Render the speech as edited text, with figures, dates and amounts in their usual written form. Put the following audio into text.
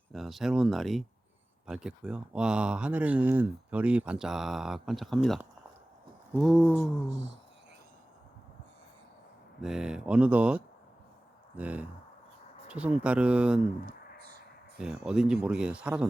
새로운 날이 밝겠고요. 와, 하늘에는 별이 반짝반짝합니다. 우. 네, 어느덧 네, 초승달은 네, 어딘지 모르게 사라졌.